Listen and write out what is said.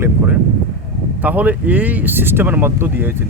Claim করে, তাহলে এই সিস্টেমের মধ্য দিয়ে।